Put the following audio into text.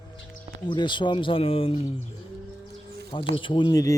올해 수암산은 아주 좋은 일이.